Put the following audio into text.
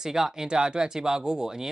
ကအင်တာအတွက်ချေပဂိုးကိုအငြင်း